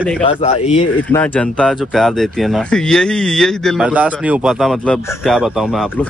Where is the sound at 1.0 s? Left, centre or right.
Centre.